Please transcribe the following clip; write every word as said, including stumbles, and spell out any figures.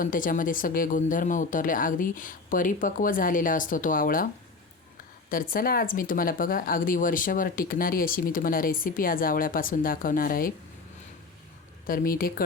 पण त्याच्यामध्ये सगळे गुणधर्म उतरले, अगदी परिपक्व झालेला असतो तो आवळा. तर चला आज मी तुम्हाला बघा अगदी वर्षभर टिकणारी अशी मी तुम्हाला रेसिपी आज आवळ्यापासून दाखवणार आहे. तर मी इथे.